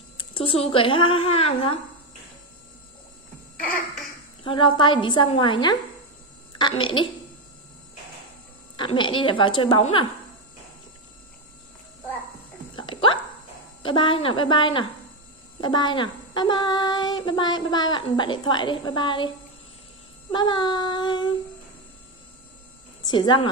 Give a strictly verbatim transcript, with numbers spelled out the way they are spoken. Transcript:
Su Su cười ha ha ha sao? Thôi lau tay đi ra ngoài nhá. À mẹ đi. À mẹ đi để vào chơi bóng nào. Giỏi quá. Bye bye nào, bye bye nào. Bye bye nào. Bye bye, bye bye, bye bye bạn, bạn điện thoại đi, bye bye đi. Bye bye. Chỉ răng à?